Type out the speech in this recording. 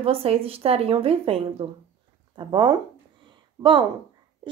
Vocês estariam vivendo, tá bom? Bom,